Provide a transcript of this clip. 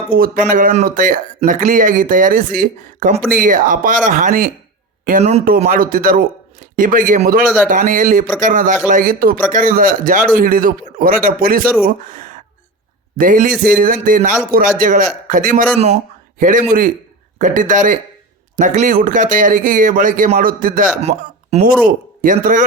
ಉತ್ಪನ್ನಗಳನ್ನು ನಕಲಿಯಾಗಿ ತಯಾರಿಸಿ ಕಂಪನಿಗೆ ಅಪಾರ ಹಾನಿಯನ್ನುಂಟು ಮಾಡುತ್ತಿದ್ದರು. ಈ ಬಗ್ಗೆ ಮುಧೋಳದ ಠಾಣೆಯಲ್ಲಿ ಪ್ರಕರಣ ದಾಖಲಾಗಿತ್ತು. ಪ್ರಕರಣದ ಜಾಡು ಹಿಡಿದು ಹೊರಟ ಪೊಲೀಸರು ದೆಹಲಿ ಸೇರಿದಂತೆ 4 ರಾಜ್ಯಗಳ ಖದೀಮರನ್ನು ಹೆಡೆಮುರಿ ಕಟ್ಟಿದ್ದಾರೆ. ನಕಲಿ ಗುಟ್ಕಾ ತಯಾರಿಕೆಗೆ ಬಳಕೆ ಮಾಡುತ್ತಿದ್ದ 3 ಯಂತ್ರಗಳು.